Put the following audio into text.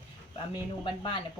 เมนูบ้านๆเนี่ย